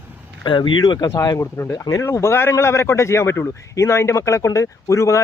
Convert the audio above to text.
വീട് വെക്കാൻ സഹായം കൊടുത്തിട്ടുണ്ട്. അങ്ങനെയുള്ള ഉപകാരങ്ങൾ അവരെ കൊണ്ടേ ചെയ്യാൻ പറ്റുള്ളൂ. ഈ നായിന്റെ മക്കളെ കൊണ്ട് ഒരു ഉപകാരം.